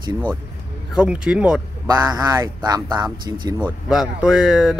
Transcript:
91 091 3288991. Vâng, tôi.